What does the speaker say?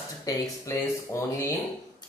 Takes place only in